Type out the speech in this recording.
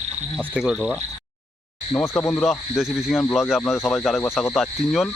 আস্তে করে ঢোকা। নমস্কার বন্ধুরা, দেশি ফিশিং অ্যান্ড ব্লগে আপনাদের সবাইকে আরেকবার স্বাগত। আজ তিনজন।